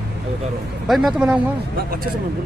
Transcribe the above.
भाई मैं तो बनाऊंगा। अच्छे से।